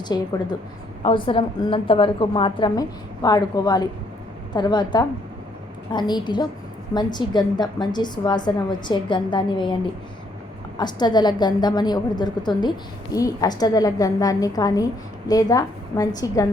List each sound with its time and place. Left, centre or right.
0.1 s a woman's voice: centre
10.8 s a woman's voice: centre